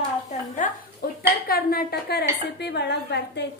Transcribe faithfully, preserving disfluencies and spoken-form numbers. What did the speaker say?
ಅಂತಂದ್ರ ಉತ್ತರ ಕರ್ನಾಟಕ ರೆಸಿಪಿ ಒಳಗೆ ಬರ್ತೈತಿ.